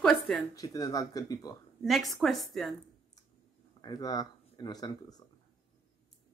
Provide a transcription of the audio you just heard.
Question. Cheating is not good, people. Next question. He's a innocent person.